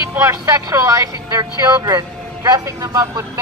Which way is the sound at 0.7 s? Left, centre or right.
Right.